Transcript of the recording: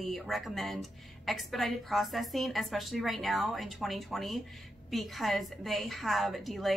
Recommend expedited processing, especially right now in 2020, because they have